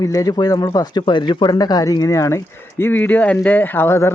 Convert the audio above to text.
വില്ലേജിൽ പോയി നമ്മൾ ഫസ്റ്റ് പരിചയപ്പെടേണ്ട കാര്യം ഇങ്ങനെയാണ്. ഈ വീഡിയോ എന്റെ അവതരണം.